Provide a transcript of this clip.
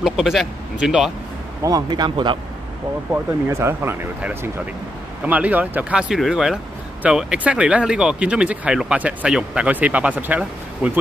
6% 唔算多啊。望望呢間鋪頭，過過對面嘅時候咧，可能你會睇得清楚啲。咁啊，呢個咧就 Car Studio 呢個位啦，就 exactly 咧呢個建築面積係600尺，實用大概480尺啦，門闊。